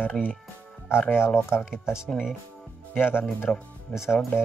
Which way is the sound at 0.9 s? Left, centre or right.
Left.